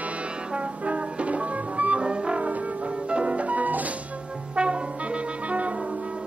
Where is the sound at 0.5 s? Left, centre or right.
Right.